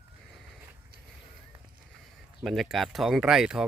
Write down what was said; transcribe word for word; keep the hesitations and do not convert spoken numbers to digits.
บรรยากาศท้องไร่ท้อง